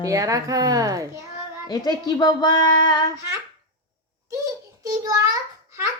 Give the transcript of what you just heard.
পেয়ারা খায়। এটা কি বাবা? হাতি।